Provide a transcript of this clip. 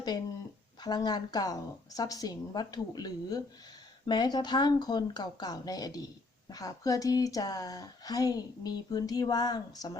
เป็นพลังงานเก่าทรัพย์สินวัตถุหรือ แม้กระทั่งคนเก่าๆในอดีตนะคะเพื่อที่จะให้มีพื้นที่ว่างสำหรับ